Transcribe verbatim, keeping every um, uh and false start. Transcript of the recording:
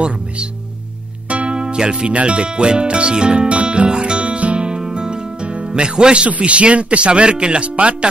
Que al final de cuentas sirven para clavarlos. Me fue suficiente saber que en las patas.